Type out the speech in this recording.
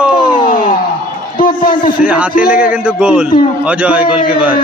সে হাতে লেগে কিন্তু গোল, অজয় গোলকিপার।